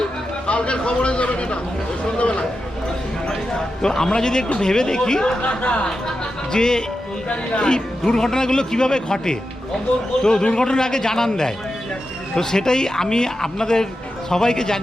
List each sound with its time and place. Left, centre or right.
0.4 s a man's voice: left
2.1 s a sound: left
3.8 s speech: centre
5.4 s speech: left
6.5 s speech: centre